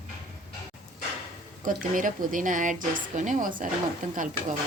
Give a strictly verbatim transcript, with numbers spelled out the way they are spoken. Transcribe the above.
కొత్తిమీర, పుదీనా యాడ్ చేసుకొని ఒకసారి మొత్తం కలుపుకోవాలి.